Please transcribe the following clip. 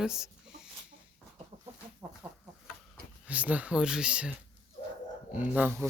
Знаходжуся на.